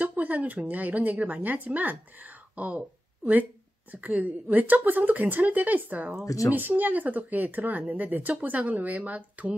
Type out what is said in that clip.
보상이 좋냐 이런 얘기를 많이 하지만 외적 보상도 괜찮을 때가 있어요. 그쵸. 이미 심리학에서도 그게 드러났는데 내적 보상은 왜 막 돈